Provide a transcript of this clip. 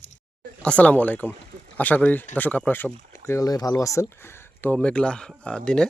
আসসালামু আলাইকুম। আশা করি দর্শক আপনারা সব ভালো আছেন। তো মেঘলা দিনে।